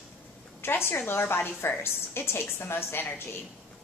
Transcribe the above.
Dress your lower body first. It takes the most energy.